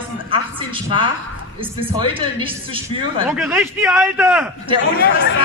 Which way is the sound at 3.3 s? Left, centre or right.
Centre.